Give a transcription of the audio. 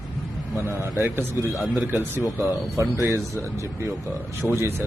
మన డైరెక్టర్స్ గురించి అందరు కలిసి ఒక ఫండ్ రేజ్ అని చెప్పి ఒక షో చేశారు.